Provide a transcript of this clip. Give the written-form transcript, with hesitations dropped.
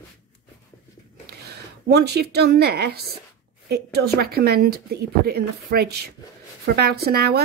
Once you've done this, it does recommend that you put it in the fridge for about an hour.